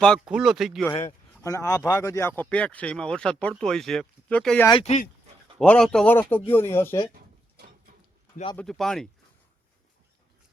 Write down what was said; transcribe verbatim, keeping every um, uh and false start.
ભાગ ખુલ્લો થઈ ગયો છે અને આ ભાગ હજી આખો પેક છે, એમાં વરસાદ પડતો હોય છે. જો કે એ અહીંથી વરસ તો વરસ તો ગયો નહીં હશે. આ બધું પાણી.